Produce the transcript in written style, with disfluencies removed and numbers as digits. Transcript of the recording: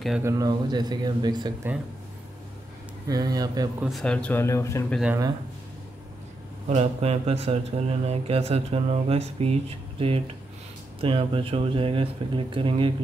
क्या करना होगा, जैसे कि आप देख सकते हैं यहाँ पे आपको सर्च वाले ऑप्शन पे जाना है और आपको यहाँ पर सर्च कर लेना है। क्या सर्च करना होगा, स्पीच रेट। तो यहाँ पर शो हो जाएगा, इस पर क्लिक करेंगे।